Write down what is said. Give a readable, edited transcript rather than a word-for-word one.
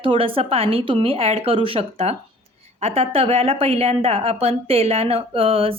थोडंसं पाणी तुम्ही ॲड करू शकता. आता तव्याला पहिल्यांदा आपण तेलानं.